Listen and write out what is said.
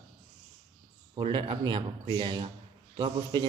Folder अपने आप खुल जाएगा। तो आप उस पर।